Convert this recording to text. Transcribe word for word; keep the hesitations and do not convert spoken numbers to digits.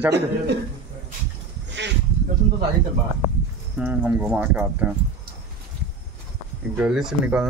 चाबी दे। तो आगे चल बाहर। हम्म हम घुमा के आते हैं। गली से निकलना।